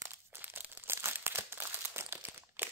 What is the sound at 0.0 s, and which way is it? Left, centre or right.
Crumpling, right.